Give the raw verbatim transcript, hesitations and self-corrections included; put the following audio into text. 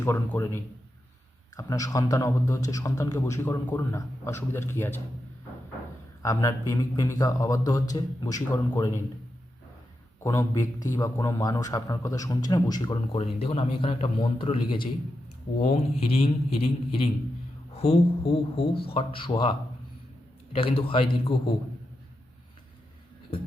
বশীকরণ করে নিন। আপনার সন্তান অবাধ্য হচ্ছে, সন্তানকে বশীকরণ করুন না, অসুবিধার কী আছে? আপনার প্রেমিক প্রেমিকা অবাধ্য হচ্ছে, বশীকরণ করে নিন। কোনো ব্যক্তি বা কোনো মানুষ আপনার কথা শুনছে না, বশীকরণ করে নিন। দেখুন, আমি এখানে একটা মন্ত্র লিখেছি, ওং হিরিং হিরিং হিরিং হু হু হু ফট সোহা। এটা কিন্তু হয় দীর্ঘ হু।